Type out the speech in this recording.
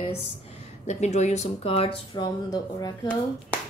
Let me draw you some cards from the oracle.